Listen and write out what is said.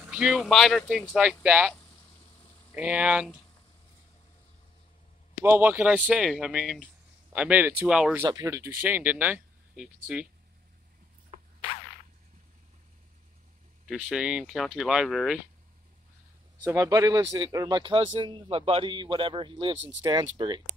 Few minor things like that. And, well, what could I say? I mean, I made it 2 hours up here to Duchesne, didn't I? You can see. Duchesne County Library. So my buddy lives in, or my cousin, my buddy, whatever, he lives in Stansbury.